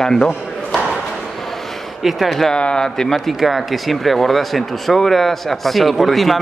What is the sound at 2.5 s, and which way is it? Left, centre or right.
Speech, centre.